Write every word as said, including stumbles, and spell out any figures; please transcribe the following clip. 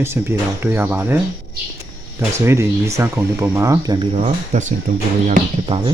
အဆင်ပြေတော့တွေ့ရပါတယ်ဒါဆိုရင်ဒီမီးစမ်းခုံလေးပေါ်မှာပြန်ပြီးတော့တပ်ဆင်အသုံးပြုလို့ရပြီဖြစ်ပါတယ်။